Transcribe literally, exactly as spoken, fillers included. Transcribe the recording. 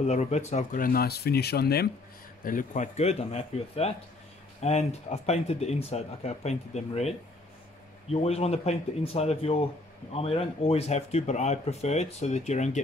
A little bit, so I've got a nice finish on them. They look quite good. I'm happy with that. And I've painted the inside. Okay, I painted them red. You always want to paint the inside of your army. You don't always have to, but I prefer it so that you don't get